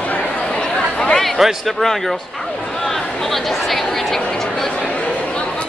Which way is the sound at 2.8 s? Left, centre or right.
Centre.